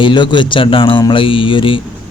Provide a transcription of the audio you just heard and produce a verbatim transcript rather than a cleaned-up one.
Dialogue വെച്ചിട്ടാണ് നമ്മൾ ഈ ഒരു.